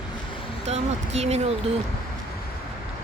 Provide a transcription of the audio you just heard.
Damat giyimin olduğu.